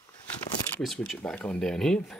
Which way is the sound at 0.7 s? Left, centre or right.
Centre.